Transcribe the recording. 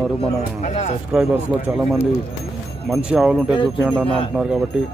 మన సబ్స్క్రైబర్స్లో చాలామంది మంచి ఆవులు ఉంటే చూపించండి అన్న అంటున్నారు కాబట్టి.